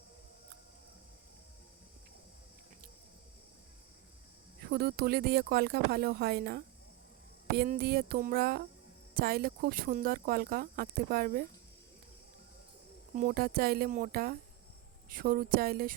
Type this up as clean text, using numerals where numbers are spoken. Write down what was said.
শুধু তুলি দিয়ে কলকা ভালো হয় না, পেন দিয়ে তোমরা চাইলে খুব সুন্দর কলকা আঁকতে পারবে। মোটা চাইলে মোটা, সরু চাইলে।